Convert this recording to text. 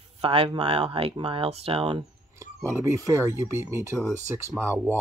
5-mile hike milestone. Well, to be fair, you beat me to the 6-mile walk.